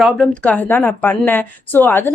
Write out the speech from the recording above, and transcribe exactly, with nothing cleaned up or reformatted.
ப்ராப்ளம்ஸ்க்காக தான் நான் பண்ணேன். ஸோ அதனால.